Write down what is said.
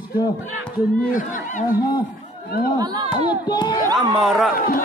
Amara.